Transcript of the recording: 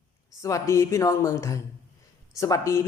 สวัสดีพี่น้องเมืองไทย สวัสดี